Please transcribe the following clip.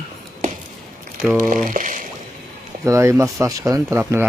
তো যারা এই মাছ চাষ করেন তারা আপনারা।